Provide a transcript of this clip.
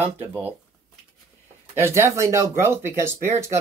Comfortable. There's definitely no growth because Spirit's going